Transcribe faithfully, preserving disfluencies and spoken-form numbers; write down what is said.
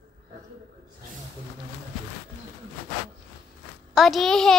और ये है।